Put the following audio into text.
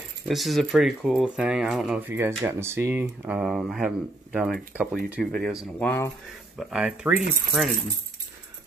This is a pretty cool thing. I don't know if you guys gotten to see. I haven't done a couple YouTube videos in a while, but I 3D printed.